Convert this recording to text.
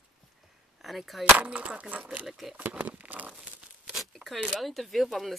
En ik ga jullie meepakken natuurlijk, hè. Ik ga jullie wel niet te veel van de